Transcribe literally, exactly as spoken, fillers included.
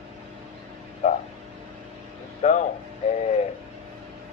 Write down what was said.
Tá. Então, é,